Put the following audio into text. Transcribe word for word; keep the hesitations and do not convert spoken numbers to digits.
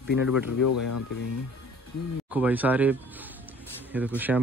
Peanut butter भी होगा यहाँ पे कहीं। देखो भाई सारे, ये देखो शैम्पू।